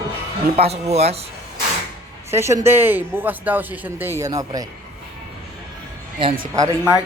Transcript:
Ano pasok bukas? Session day. Bukas daw session day. Ano, pre? Yan, si paring Mark.